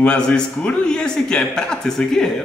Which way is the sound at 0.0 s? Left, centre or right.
Centre.